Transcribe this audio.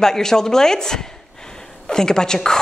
About your shoulder blades. Think about your